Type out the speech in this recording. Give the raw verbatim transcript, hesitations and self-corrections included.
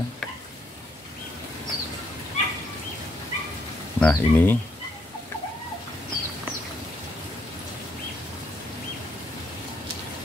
Nah, ini.